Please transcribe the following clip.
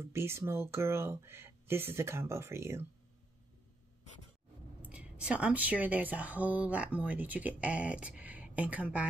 Beastmode girl, this is a combo for you. So I'm sure there's a whole lot more that you could add and combine.